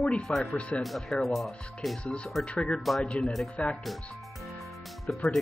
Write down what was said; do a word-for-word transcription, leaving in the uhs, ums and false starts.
forty-five percent of hair loss cases are triggered by genetic factors. The